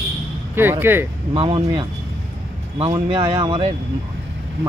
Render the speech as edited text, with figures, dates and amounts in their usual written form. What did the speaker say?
কে? কে? মামুন মিয়া। মামুন মিয়া আয়া আমারে।